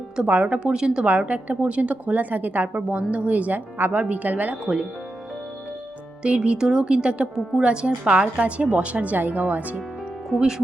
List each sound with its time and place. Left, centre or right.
0.4 s speech: right
1.0 s a woman's voice: right
4.6 s speech: centre
6.2 s a woman's voice: right
10.2 s speech: centre